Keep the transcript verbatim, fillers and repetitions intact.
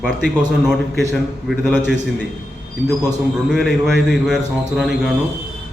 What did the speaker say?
భర్తీ కోసం నోటిఫికేషన్ విడుదల చేసింది. ఇందుకోసం రెండు వేల ఇరవై ఐదు ఇరవై ఆరు సంవత్సరానికి గాను.